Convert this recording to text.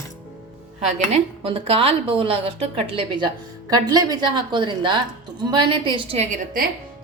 ಹಾಗೆಯೇ ಒಂದು ಕಾಲು ಬೌಲ್ ಆಗೋಷ್ಟು ಕಡಲೆ ಬೀಜ. ಕಡಲೆ ಬೀಜ ಹಾಕೋದ್ರಿಂದ ತುಂಬಾ ಟೇಸ್ಟಿಯಾಗಿರುತ್ತೆ.